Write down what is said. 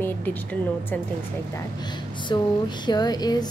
Made digital notes and things like that. So here is